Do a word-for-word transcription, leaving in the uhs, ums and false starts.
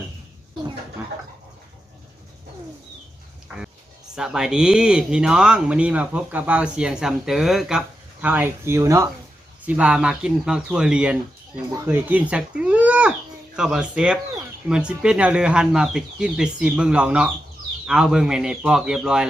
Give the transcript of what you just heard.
มา สบายดีพี่น้องวันนี้มาพบกับเบ้าเสียงซัมเตอร์กับเท้าไอคิวเนาะ สิบามากินมักทั่วเรียน ยังบ่เคยกินสักเทื่อเข้าบ่เซฟมันสิเป็นแนวเรือหันมาไปกินไปซีมเบิ่งลองเนาะเอาเบิ่งแม่ในปอกเรียบร้อย.